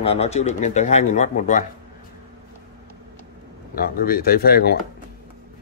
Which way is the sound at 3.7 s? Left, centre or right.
Left.